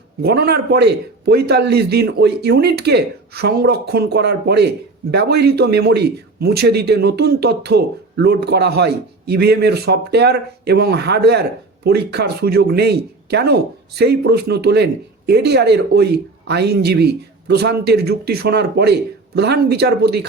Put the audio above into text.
গণনার পরে 45 দিন ওই ইউনিটকে সংরক্ষণ করার পরে ব্যবহৃত মেমোরি মুছে দিতে নতুন তথ্য লোড করা হয়। ইভিএমের সফটওয়্যার এবং হার্ডওয়্যার পরীক্ষার সুযোগ নেই কেন, সেই প্রশ্ন তোলেন এডিআরের ওই আইনজীবী। প্রশান্তের যুক্তি শোনার পরে প্রধান বিচারপতি।